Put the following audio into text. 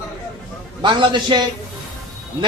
বাংলাদেশে।